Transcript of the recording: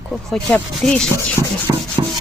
Хоча б трішечки.